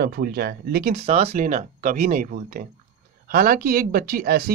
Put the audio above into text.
न भूल जाएं, लेकिन सांस लेना कभी नहीं भूलते। हालांकि एक बच्ची ऐसी।